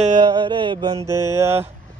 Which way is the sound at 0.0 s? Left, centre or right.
Centre.